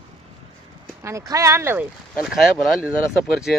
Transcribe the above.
आणि खाय आणलं बाई. आणि खाया पण आणली जरा सफरचंद.